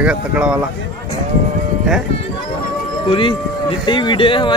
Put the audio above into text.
तकड़ा वाला है। पूरी जितनी वीडियो है हमारी।